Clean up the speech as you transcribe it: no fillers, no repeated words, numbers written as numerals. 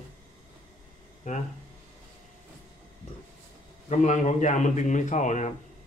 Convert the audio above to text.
นะ กำลังของยางมันดึงไม่เข้านะครับ